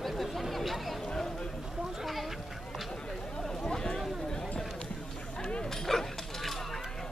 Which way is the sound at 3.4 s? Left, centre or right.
Centre.